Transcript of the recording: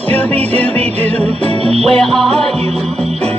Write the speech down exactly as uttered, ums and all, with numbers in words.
Dooby dooby doo, where are you?